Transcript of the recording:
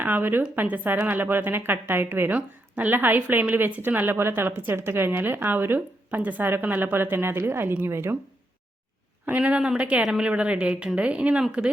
ആ ഒരു പഞ്ചസാര നല്ലപോലെ തന്നെ കട്ടായിട്ട് വരും. നല്ല ഹൈ ഫ്ലെയിമിൽ വെച്ചിട്ട് നല്ലപോലെ തിളപ്പിച്ചെടുത്ത് കഴിഞ്ഞാൽ ആ ഒരു പഞ്ചസാരമൊക്കെ നല്ലപോലെ തന്നെ അതിൽ അലിഞ്ഞു വരും. അങ്ങനെ നമ്മുടെ കാരമൽ ഇവിടെ റെഡി ആയിട്ടുണ്ട്. ഇനി നമുക്കിത്